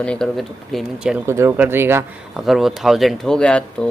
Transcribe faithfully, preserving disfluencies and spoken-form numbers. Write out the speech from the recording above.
नहीं करोगे तो गेमिंग चैनल को ज़रूर कर दीजिएगा। अगर वो थाउजेंड हो गया तो।